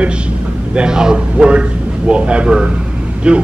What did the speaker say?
Than our words will ever do.